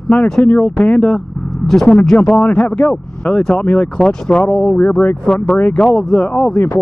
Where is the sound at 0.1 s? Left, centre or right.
Centre.